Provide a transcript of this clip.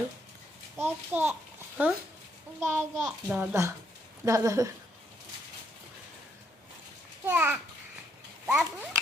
Hah? Dada. Dada.